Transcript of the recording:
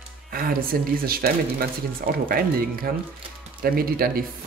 Ah, das sind diese Schwämme, die man sich ins Auto reinlegen kann, damit die dann die